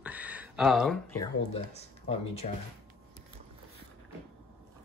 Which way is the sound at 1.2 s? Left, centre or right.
Left.